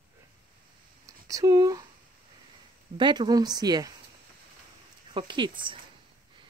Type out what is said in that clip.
Two bedrooms here for kids.